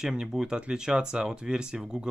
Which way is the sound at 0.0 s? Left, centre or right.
Centre.